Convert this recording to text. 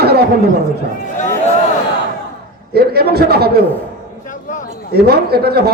অখণ্ড ভরসা, এবং সেটা হবেও, এবং এটা যে।